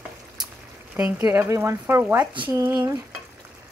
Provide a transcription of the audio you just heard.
Thank you everyone for watching.